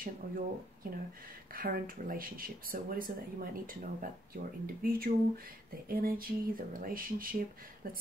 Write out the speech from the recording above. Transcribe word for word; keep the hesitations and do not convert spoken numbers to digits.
Or your, you know, current relationship. So what is it that you might need to know about your individual, their energy, the relationship? Let's